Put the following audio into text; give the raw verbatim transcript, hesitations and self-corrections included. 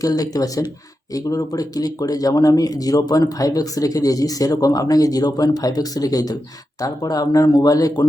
দেখতে পাচ্ছেন, এইগুলোর উপরে ক্লিক করে যেমন আমি zero point five x রেখে দিয়েছি, সেরকম আপনাকে zero point five x রেখে দিতে হবে। তারপরে আপনার মোবাইলে কোনো।